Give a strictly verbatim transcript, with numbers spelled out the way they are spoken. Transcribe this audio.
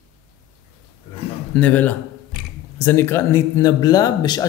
נבלה. זה נקרא נתנבלה בשעת.